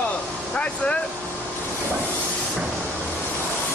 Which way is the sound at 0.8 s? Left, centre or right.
Centre.